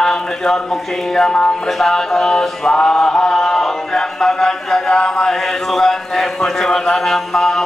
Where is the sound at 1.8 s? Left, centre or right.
Centre.